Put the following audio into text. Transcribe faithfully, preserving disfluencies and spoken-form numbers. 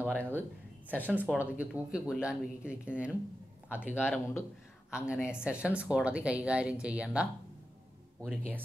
പറയുന്നത്. സെഷൻസ് കോടതിക്ക് തൂക്കിക്കൊല്ലാൻ വിധിക്കുന്നതിനും അധികാരമുണ്ട്. അങ്ങനെ സെഷൻസ് കോടതി കൈകാര്യം ചെയ്യേണ്ട ഒരു കേസ്.